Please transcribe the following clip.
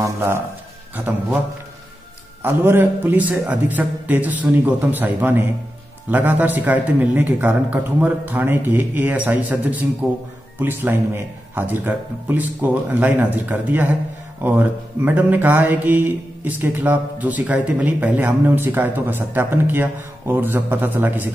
मामला खत्म हुआ। अलवर पुलिस अधीक्षक तेजस्विनी गौतम साहिबा ने लगातार शिकायतें मिलने के कारण कठूमर थाने के एएसआई सज्जन सिंह को पुलिस लाइन में हाजिर कर पुलिस को लाइन हाजिर कर दिया है। और मैडम ने कहा है कि इसके खिलाफ जो शिकायतें मिली, पहले हमने उन शिकायतों का सत्यापन किया और जब पता चला कि।